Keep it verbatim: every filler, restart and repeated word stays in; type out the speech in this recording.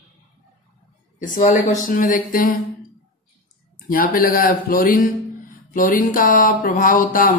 इस वाले क्वेश्चन में देखते हैं, यहाँ पे लगा है फ्लोरीन। फ्लोरीन का प्रभाव होता है।